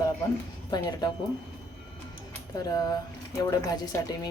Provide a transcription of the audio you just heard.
आपण पनीर टाकू. तर एवढ्या भाजीसाठी मी.